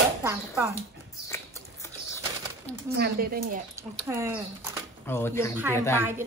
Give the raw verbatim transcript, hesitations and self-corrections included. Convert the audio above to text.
សាមកំប៉ុង ថែមទៀតទេនេះ អូខេ អូ យើងថែមបាយទៀត។